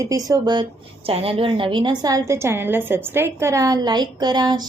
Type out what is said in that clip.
रेसिपीसोबत. चॅनलवर नवीन असाल तर चॅनलला सबस्क्राईब करा, लाईक करा.